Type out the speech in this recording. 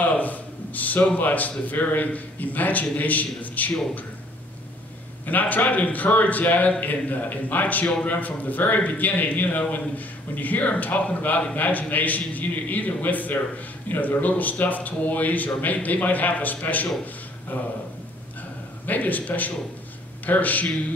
So much the very imagination of children. And I try to encourage that in my children from the very beginning. You know, when you hear them talking about imaginations, you know, either with their little stuffed toys, or maybe they might have a special, maybe a special pair of shoes.